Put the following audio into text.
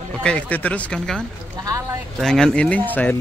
Oke, ikuti terus kawan-kawan. Tayangan ini saya.